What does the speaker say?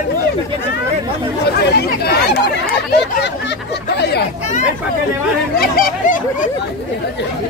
Es para que le bajen.